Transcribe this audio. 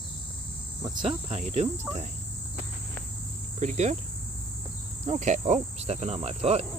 What's up? How you doing today? Pretty good? Okay. Oh, stepping on my foot.